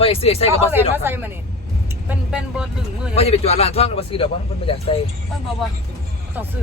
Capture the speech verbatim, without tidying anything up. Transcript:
ไปซื้อใส่กับ เอาแหวน บ่ซื้อดอก มาใส่มานี่เป็นเป็นบอดึงมือ ว่าจะไปจอดร้านท่องบ่ซื้อดอกเพราะมันบ่อยากใส่ บ่บ่บ่ต้องซื้อ